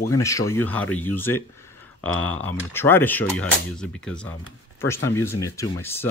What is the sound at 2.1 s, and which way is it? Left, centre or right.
Speech, left.